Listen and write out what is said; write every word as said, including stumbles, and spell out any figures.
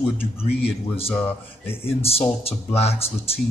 A degree, it was uh, an insult to blacks, Latinos.